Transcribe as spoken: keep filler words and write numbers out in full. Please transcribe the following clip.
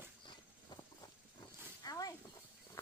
Áo ơi.